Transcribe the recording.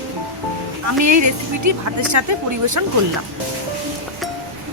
আমি এই রেসিপিটি ভাতের সাথে পরিবেশন করলাম।